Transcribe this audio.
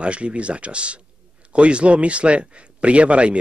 Lažljivi začas. Koji zlo misle, prijevara im je.